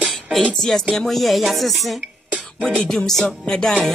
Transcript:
8 years nea moyɛ yɛasese. Mode dum so na da.